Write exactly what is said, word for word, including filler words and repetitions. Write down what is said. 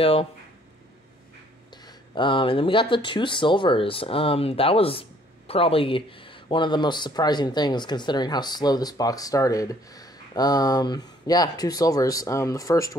Um, and then we got the two silvers. Um, that was probably one of the most surprising things, considering how slow this box started. Um, yeah, two silvers. Um, the first